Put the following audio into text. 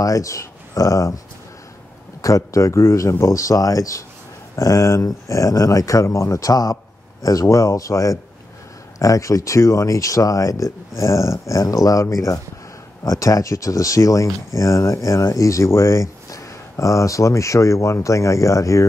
Sides, cut grooves in both sides, and then I cut them on the top as well. So I had actually two on each side, and allowed me to attach it to the ceiling in an easy way. So let me show you one thing I got here.